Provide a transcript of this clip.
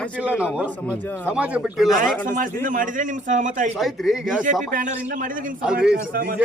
ಬಿಟ್ಟಿಲ್ಲ ನಾವು, ಸಮಾಜ ಬಿಟ್ಟಿಲ್ಲ. ನಾಯಕ್ ಸಮಾಜದಿಂದ ಮಾಡಿದ್ರೆ ನಿಮ್ ಸಹಮತ ಐತಿ. ಐತ್ರಿ, ಈಗ ಬಿಜೆಪಿ ಬ್ಯಾನರ್ ಇಂದ ಮಾಡಿದ್ರೆ ನಿಮ್ ಅಲ್ರಿ. ಸಹಮತ.